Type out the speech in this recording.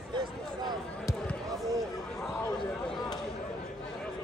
Desno sam. Bravo.